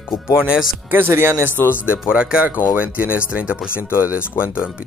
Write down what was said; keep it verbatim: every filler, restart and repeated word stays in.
Cupones, que serían estos de por acá. Como ven, tienes treinta por ciento de descuento en